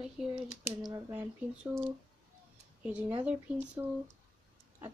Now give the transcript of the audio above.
Right here, I just put in a rubber band pencil. Here's another pencil. I